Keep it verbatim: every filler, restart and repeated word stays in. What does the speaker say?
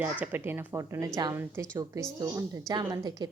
దాచిపెట్టిన ఫోటోను చామంతి చూపిస్తూ ఉంటుంది. చామంతికి.